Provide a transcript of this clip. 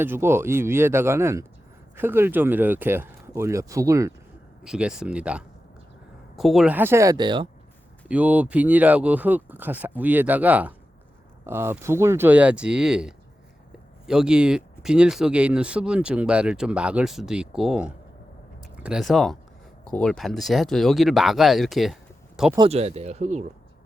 해주고 이 위에다가는 흙을 좀 이렇게 올려 북을 주겠습니다. 그걸 하셔야 돼요. 요 비닐하고 흙 위에다가 북을 줘야지 여기 비닐 속에 있는 수분 증발을 좀 막을 수도 있고, 그래서 그걸 반드시 해줘. 여기를 막아 이렇게 덮어줘야 돼요, 흙으로.